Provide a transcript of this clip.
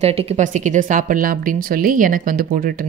30க்கு பசிக்குது சாப்பிடலாம் அப்படின்னு சொல்லி எனக்கு வந்து போட்டுட்டு.